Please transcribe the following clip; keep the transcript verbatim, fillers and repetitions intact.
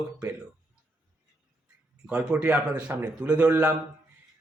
পেল। গল্পটি আপনাদের সামনে তুলে ধরলাম।